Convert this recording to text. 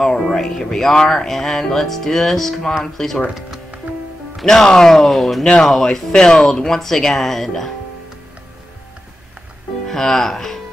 Alright, here we are, and let's do this. Come on, please work. No, no, I failed once again. Ah.